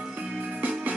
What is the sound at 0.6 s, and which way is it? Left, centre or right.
Music, right.